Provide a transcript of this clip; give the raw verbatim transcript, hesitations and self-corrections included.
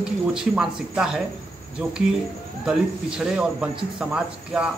की ओछी मानसिकता है जो कि दलित, पिछड़े और वंचित समाज का।